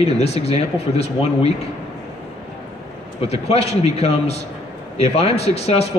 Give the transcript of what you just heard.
In this example for this 1 week. But the question becomes, if I'm successful